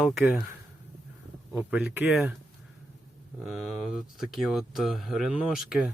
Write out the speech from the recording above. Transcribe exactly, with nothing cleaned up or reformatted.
Опельки, е, тут такі от е, реношки.